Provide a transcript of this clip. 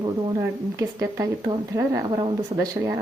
Owner in case death ಆಗಿತ್ತು ಅಂತ ಹೇಳಿದ್ರೆ ಅವರ ಒಂದು ಸದಸ್ಯರು ಯಾರು.